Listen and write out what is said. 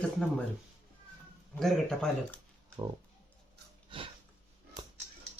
एकच नंबर गरगट्टा पालक. हो.